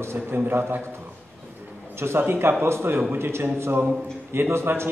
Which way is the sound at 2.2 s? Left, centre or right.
Right.